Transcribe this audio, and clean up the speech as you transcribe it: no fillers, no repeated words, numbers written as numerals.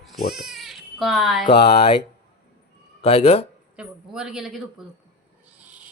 पोट. काय? काय काय ग? ते बघ, वर गेलं की धुप्पू धुप्पू.